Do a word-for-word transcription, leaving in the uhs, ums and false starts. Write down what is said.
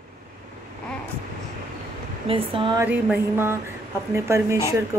मैं सारी महिमा अपने परमेश्वर को।